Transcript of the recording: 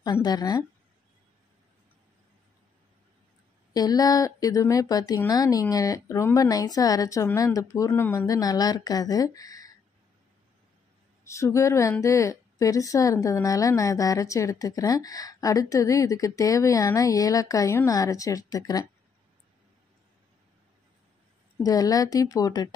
வந்துடுறேன். எல்லா இதுவுமே பார்த்திங்கன்னா நீங்கள் ரொம்ப நைஸாக அரைச்சோம்னா இந்த பூர்ணம் வந்து நல்லா இருக்காது. சுகர் வந்து பெருசாக இருந்ததுனால நான் இதை அரைச்சி எடுத்துக்கிறேன். அடுத்தது இதுக்கு தேவையான ஏலக்காயும் நான் அரைச்சி எடுத்துக்கிறேன். இது எல்லாத்தையும் போட்டுட்டு.